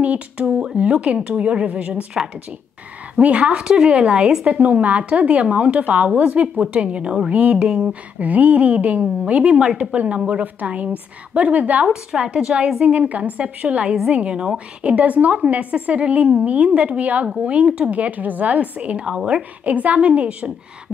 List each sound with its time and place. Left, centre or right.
0.0 s a woman's voice: right
2.2 s speech: centre
3.2 s speech: right
4.5 s a woman's voice: right
8.2 s a woman's voice: right
11.9 s speech: centre
12.8 s a woman's voice: right